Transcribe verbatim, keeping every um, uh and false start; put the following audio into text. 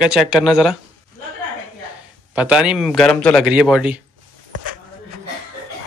क्या चेक करना जरा, पता नहीं गर्म तो लग रही है बॉडी।